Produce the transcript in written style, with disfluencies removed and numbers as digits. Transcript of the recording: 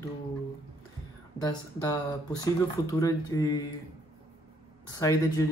Da possível futura de saída de